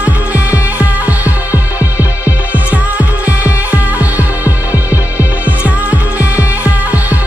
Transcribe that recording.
(no speech)